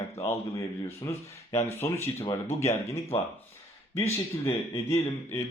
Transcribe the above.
Algılayabiliyorsunuz. Yani sonuç itibariyle bu gerginlik var. Bir şekilde diyelim.